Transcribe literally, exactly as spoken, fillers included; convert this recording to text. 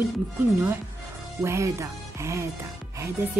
من كل نوع. وهذا هذا هذا.